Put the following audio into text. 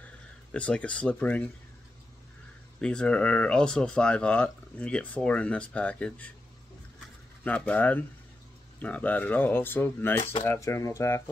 It's like a slip ring. These are also 5/0. You get 4 in this package. Not bad. Not bad at all. Also, nice to have terminal tackle.